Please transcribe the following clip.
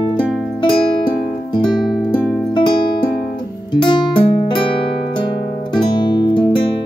(no speech)